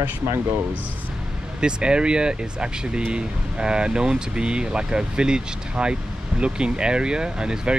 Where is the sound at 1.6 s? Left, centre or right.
Centre.